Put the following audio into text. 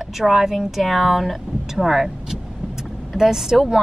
Driving down tomorrow. There's still